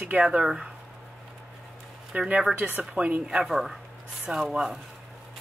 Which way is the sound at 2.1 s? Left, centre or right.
Right.